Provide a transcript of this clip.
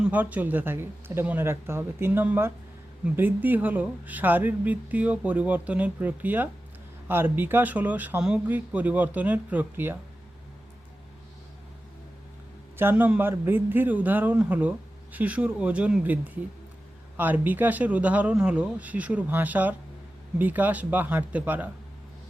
ভর চলতে থাকে, এটা মনে রাখতে হবে। 3 নম্বর, বৃদ্ধি হলো শারীরবৃত্তীয় পরিবর্তনের প্রক্রিয়া আর বিকাশ হলো সামগ্রিক পরিবর্তনের প্রক্রিয়া। 4 নম্বর, বৃদ্ধির উদাহরণ হলো শিশুর ওজন বৃদ্ধি আর বিকাশের উদাহরণ হলো শিশুর ভাষার বিকাশ বা হাঁটতে পারা।